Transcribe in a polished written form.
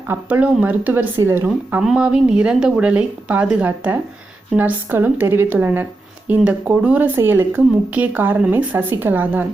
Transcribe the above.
Apollo மருத்துவர் சிலரும் அம்மாவின் இறந்த உடலை பாதுகாத்த நர்ஸ்களும் தெரிவித்துள்ளனர். இந்த கொடூர செயலுக்கு முக்கிய காரணமே சசிகலா தான்.